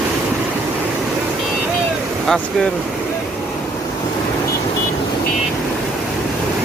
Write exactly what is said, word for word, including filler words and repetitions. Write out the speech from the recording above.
আজকের।